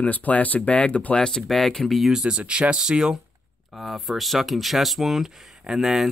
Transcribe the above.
In this plastic bag, the plastic bag can be used as a chest seal for a sucking chest wound, and then